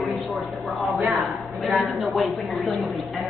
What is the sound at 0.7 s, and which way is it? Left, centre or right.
A woman's voice, centre.